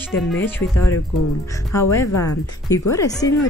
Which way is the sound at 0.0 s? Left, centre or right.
Centre.